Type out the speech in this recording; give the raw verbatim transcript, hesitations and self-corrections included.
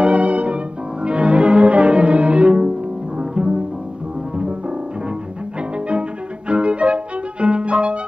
(no speech)